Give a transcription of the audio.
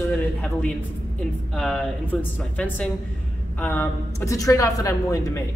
That it heavily influences my fencing. It's a trade-off that I'm willing to make.